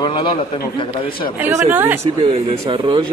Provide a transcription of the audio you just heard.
Gobernador la tengo que agradecer. El gobernador. Es el principio del desarrollo.